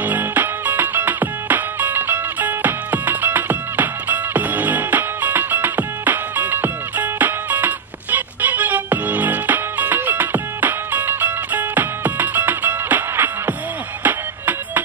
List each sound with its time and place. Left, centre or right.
0.0 s music: right